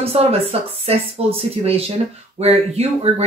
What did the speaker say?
Some sort of a successful situation where you are going.